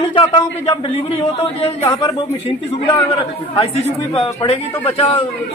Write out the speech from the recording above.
नहीं चाहता हूँ कि जब डिलीवरी हो तो ये यहाँ पर वो मशीन की सुविधा अगर आईसीयू की पड़ेगी तो बच्चा।